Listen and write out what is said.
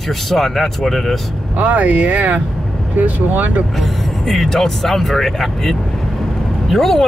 Your son, that's what it is. Oh, yeah. Just wonderful. You don't sound very happy. You're the one.